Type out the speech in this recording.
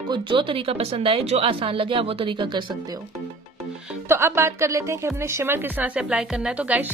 आपको जो तरीका पसंद आए, जो आसान लगे, आप वो तरीका कर सकते हो। तो अब बात कर लेते हैं कि हमने शिमर किस तरह से अप्लाई करना है। तो गाइस,